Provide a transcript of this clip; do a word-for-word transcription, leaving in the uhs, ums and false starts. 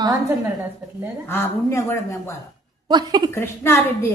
Ramachandra hospital లేదా? ఆ ఉన్నా కూడా మేము పోదాం. కృష్ణారెడ్డి.